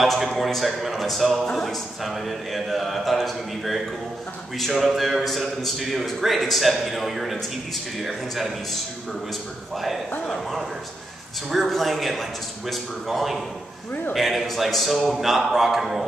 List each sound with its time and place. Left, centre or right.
0.0 s a man's voice: centre
2.0 s a man's voice: centre
10.2 s a man's voice: centre
11.6 s a man's voice: centre